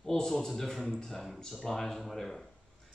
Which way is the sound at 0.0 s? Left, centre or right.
Centre.